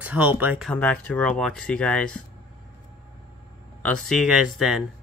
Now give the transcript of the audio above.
Let's hope I come back to Roblox, you guys. I'll see you guys then.